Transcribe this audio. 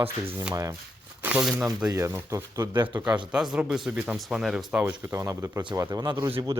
Пластик знімаємо. Що він нам дає? Ну, дехто каже, та зроби собі там з фанери вставочку, то вона буде працювати. Вона, друзі, буде.